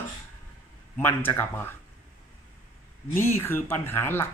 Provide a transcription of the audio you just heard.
มันจะกลับมา นี่คือปัญหาหลัก